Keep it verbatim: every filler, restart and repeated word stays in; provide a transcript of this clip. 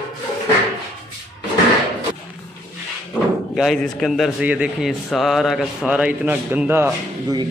Guys इसके अंदर से ये देखें, ये सारा का सारा इतना गंदा जो ये।